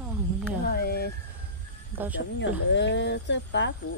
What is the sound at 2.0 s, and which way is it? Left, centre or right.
Speech, centre.